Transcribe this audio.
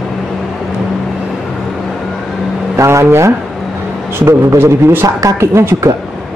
Tangannya sudah berubah jadi biru, kakinya juga.